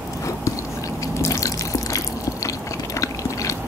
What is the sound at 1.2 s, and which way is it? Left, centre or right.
Drip, left.